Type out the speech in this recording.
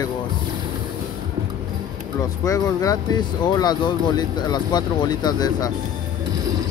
Los juegos gratis o las dos bolitas, las cuatro bolitas de esas.